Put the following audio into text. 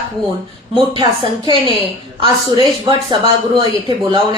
दाखवून मोठ्या संख्येने आज सुरेश भट सभागृह येथे बोलावण्यात.